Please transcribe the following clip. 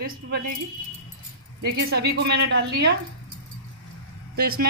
Crisp बनेगी। देखिए सभी को मैंने डाल लिया। तो इसमें।